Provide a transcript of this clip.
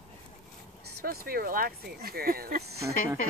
It's supposed to be a relaxing experience.